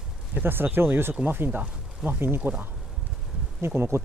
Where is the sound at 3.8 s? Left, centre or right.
Right.